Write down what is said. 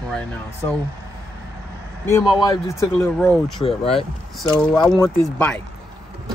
Right now. So me and my wife just took a little road trip, right? So I want this bike.